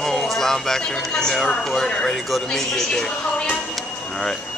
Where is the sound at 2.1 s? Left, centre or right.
Centre.